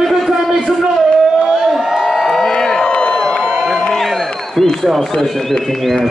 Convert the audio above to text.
A good time, make some noise! With me in it. Freestyle session 15 years.